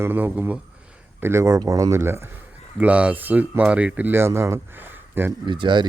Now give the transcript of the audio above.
നോക്കുമ്പോൾ വലിയ കുഴപ്പമൊന്നുമില്ല. ഗ്ലാസ് മാറിയിട്ടില്ല എന്നാണ് ഞാൻ വിചാരിക്കുന്നത്.